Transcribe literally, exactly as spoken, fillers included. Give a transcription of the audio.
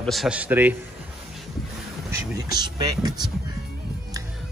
Service history, as you would expect.